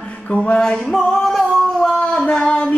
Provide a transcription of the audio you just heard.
怖いものは何。